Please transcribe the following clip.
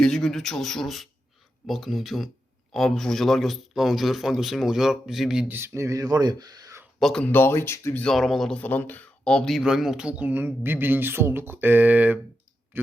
Gece gündüz çalışıyoruz. Bakın hocam. Abi hocalar lan hocaları falan göstermiyor. Hocalar bize bir disiplin verir var ya. Bakın dahi çıktı bizi aramalarda falan. Abdi İbrahim Ortaokulu'nun bir birincisi olduk.